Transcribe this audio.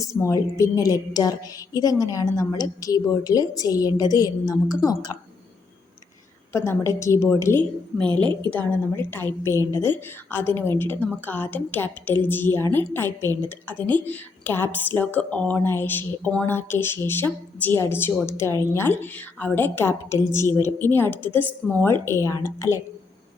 Small, പിന്നെ letter. ഇതെങ്ങനെയാണ് നമ്മൾ കീബോർഡിൽ ചെയ്യേണ്ടത് എന്ന് നമുക്ക് നോക്കാം. അപ്പം നമ്മുടെ കീബോർഡിൽ മേലെ ഇതാണ് നമ്മൾ ടൈപ്പ് ചെയ്യേണ്ടത്. അതിന് വേണ്ടിയിട്ട് നമുക്ക് ആദ്യം ക്യാപിറ്റൽ ജി ആണ് ടൈപ്പ് ചെയ്യേണ്ടത്. അതിന് ക്യാപ്സ് ലോക്ക് ഓണാക്കിയ ശേഷം ജി അടിച്ചു കൊടുത്തു കഴിഞ്ഞാൽ അവിടെ ക്യാപിറ്റൽ ജി വരും. ഇനി അടുത്തത് സ്മോൾ എ ആണ് അല്ലേ?